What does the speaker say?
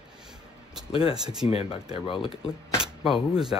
Look at that sexy man back there, bro. Look, bro, who is that?